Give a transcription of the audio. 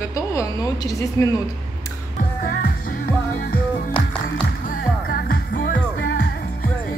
Готово, но через 10 минут.